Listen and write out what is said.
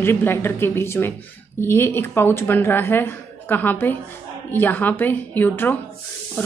Bladder के बीच में। ये एक पाउच बन रहा है, कहाँ पे? यहाँ पे यूट्रो। और।